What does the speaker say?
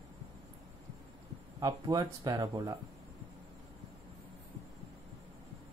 Upwards parabola.